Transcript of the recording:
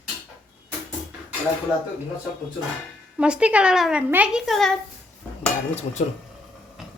Colourful ಆಯ್ತು. ಇನ್ನೊಂದು ಸ್ವಲ್ಪ ಮುಚ್ಚುನು. ಮಸ್ತಿ ಕಲರ್ ಅದ, ಮ್ಯಾಗಿ ಕಲರ್. ಗಾರ್ನಿಚ್ ಮುಚ್ಚುನು.